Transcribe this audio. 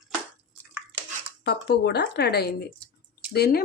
పప్పు కూడా రెడీ అయింది. దీన్ని.